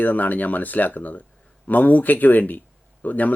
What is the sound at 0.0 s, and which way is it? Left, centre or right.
Speech, left.